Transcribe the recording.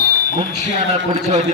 মুন্সিয়ানার পরিচয়।